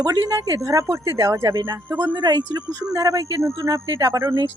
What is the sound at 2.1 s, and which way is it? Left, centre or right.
Speech, right.